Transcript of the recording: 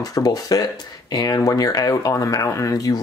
Comfortable fit, and when you're out on the mountain, you